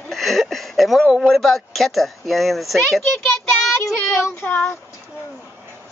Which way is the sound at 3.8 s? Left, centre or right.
Left.